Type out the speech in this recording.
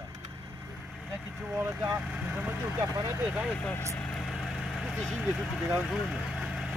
Non è che ci vuole già, mi sono io già fare pesa, adesso questi 5 tutti di consumo.